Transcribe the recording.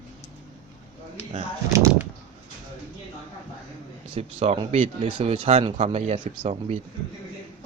12 บิต resolution ความละเอียด 12 บิต